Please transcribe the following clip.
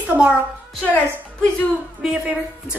Tomorrow. So guys, please do me a favor and